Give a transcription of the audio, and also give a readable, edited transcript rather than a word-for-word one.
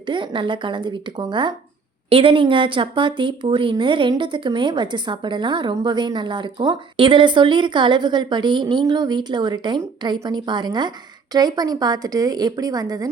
நல்லா கலந்து விட்டுக்கோங்க. இதை நீங்கள் சப்பாத்தி, பூரின்னு ரெண்டுத்துக்குமே வச்சு சாப்பிடலாம். ரொம்பவே நல்லாயிருக்கும். இதில் சொல்லியிருக்க அளவுகள் படி நீங்களும் வீட்டில் ஒரு டைம் ட்ரை பண்ணி பாருங்கள். ட்ரை பண்ணி பார்த்துட்டு எப்படி வந்ததுன்னு.